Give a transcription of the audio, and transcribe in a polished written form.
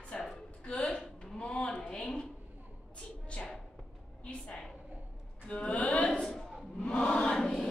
So, good morning, teacher. You say, good morning.